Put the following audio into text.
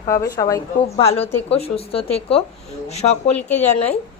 হবে। সবাই খুব ভালো থেকো, সুস্থ থেকো, সকলকে জানাই।